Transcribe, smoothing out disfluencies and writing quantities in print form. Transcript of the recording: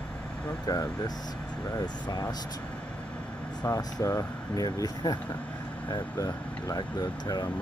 Look at this, very fast, faster nearly at the like the Terramar.